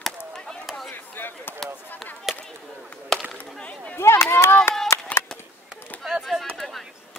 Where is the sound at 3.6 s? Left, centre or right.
Left.